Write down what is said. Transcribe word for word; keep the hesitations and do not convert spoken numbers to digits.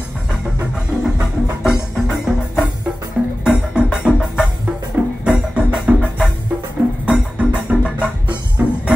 (no speech)